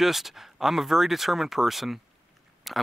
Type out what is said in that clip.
I'm a very determined person. I'm